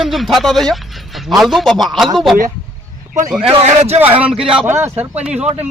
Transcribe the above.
જેમ જેમ થતા હતા અહીંયા. હાલ દો બાપા, હાલ દો બાપા. પણ ઈ તો એને જેવા હેરાન કર્યા આપણે. પણ સરપંચની શોટ.